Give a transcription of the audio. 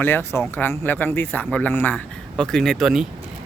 แล้ว 2 ครั้งแล้วครั้งที่ 3กำลังมา ก็คือในตัวนี้